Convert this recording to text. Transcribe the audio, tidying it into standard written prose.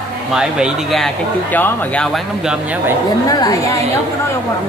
Mời quý vị đi ra cái chú chó mà rao bán nấm rơm nha quý vị. Nó lại nhốt nó vô phòng.